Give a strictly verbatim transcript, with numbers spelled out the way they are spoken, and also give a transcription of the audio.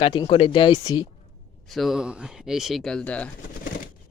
Cutting করে দেয়াইছি। So এই সেই গাছটা।